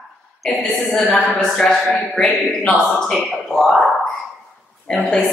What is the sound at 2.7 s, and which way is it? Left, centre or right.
Speech, centre.